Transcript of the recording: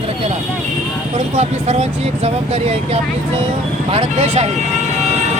केला, परंतु आपली सर्वांची एक जबाबदारी आहे की आपली जो भारत देश आहे.